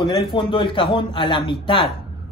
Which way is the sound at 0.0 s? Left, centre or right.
Centre.